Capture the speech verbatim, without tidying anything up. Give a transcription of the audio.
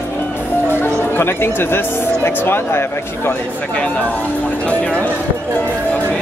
Connecting to this X one, I have actually got a second uh, monitor here. Okay.